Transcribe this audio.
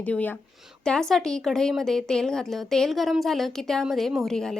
देऊया. त्यासाठी कढईमध्ये तेल घातलं. तेल गरम झालं की त्यामध्ये मोहरी घालायची.